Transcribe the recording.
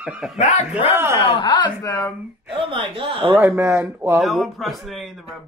Matt Kremkau has them. Oh my god. All right, man. Well, No impersonating the Red.